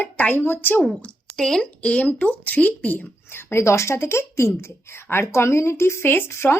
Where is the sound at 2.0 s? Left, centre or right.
Left.